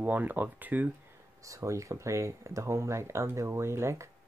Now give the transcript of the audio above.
One of two, so you can play the home leg and the away leg.